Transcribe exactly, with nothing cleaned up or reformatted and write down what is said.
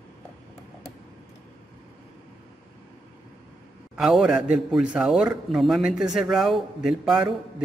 Ahora, del pulsador normalmente cerrado del paro.